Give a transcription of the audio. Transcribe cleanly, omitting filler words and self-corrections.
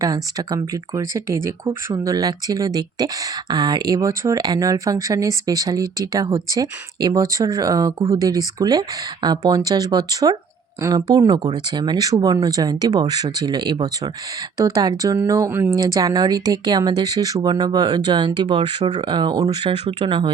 ডান্সটা complete করেছে স্টেজে, খুব সুন্দর লাগছিল দেখতে। আর এবছর অ্যানুয়াল ফাংশানের স্পেশালিটিটা হচ্ছে এবছর কুহুদের স্কুলে 50 বছর পূর্ণ করেছে, মানে সুবর্ণ জয়ন্তী বর্ষ ছিল এবছর। তো তার জন্য জানুয়ারি থেকে আমাদের সেই সুবর্ণ জয়ন্তী বর্ষর অনুষ্ঠান সূচনা হয়েছে।